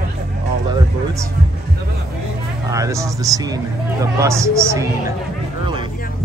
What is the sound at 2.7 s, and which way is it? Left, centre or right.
Speech, centre.